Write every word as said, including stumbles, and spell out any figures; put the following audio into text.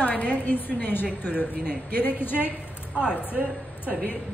Tane insülin enjektörü yine gerekecek. Artı tabii.